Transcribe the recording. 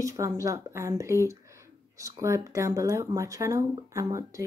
Thumbs up and please subscribe down below on my channel and want to.